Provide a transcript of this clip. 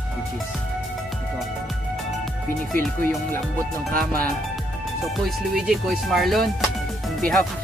Which is ito. Pinifeel ko yung lambot ng kama. So Kuys Luigi, Kuys Marlon, on behalf of